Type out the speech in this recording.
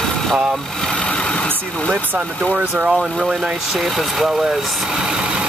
You can see the lips on the doors are all in really nice shape, as well as